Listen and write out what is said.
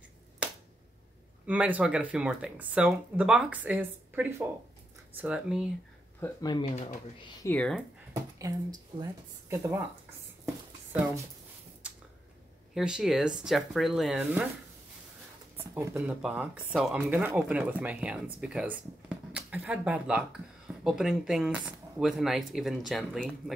Might as well get a few more things. So the box is pretty full. So let me put my mirror over here and let's get the box. So here she is, Jeffrelyn. Let's open the box. So I'm gonna open it with my hands because I've had bad luck opening things with a knife, even gently.